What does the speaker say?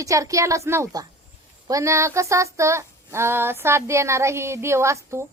विचार केलाच नव्हता. पण कसं असतं, साथ देणारा ही देव असतो.